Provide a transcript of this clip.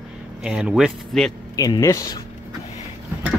And with it in this